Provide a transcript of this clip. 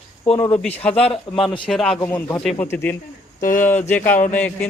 15-20 হাজার মানুষের আগমন ঘটে প্রতিদিন। তো যে কারণে।